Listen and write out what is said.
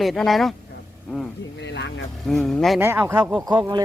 เลดนะนายเนาะ ครับ ยังไม่ได้ล้างครับ ไหน เอาเข้าคอกเลย